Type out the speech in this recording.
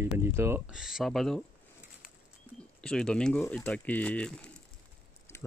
Bendito sábado. Hoy domingo, está aquí.